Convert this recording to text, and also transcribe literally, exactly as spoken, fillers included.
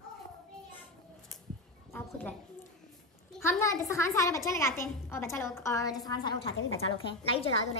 आप खुद लें। हम ना दस्तरखान सारा बच्चा लगाते हैं और बच्चा लोग और दस्तरखान सारा उठाते भी बच्चा लोग हैं। लाइट जला दो।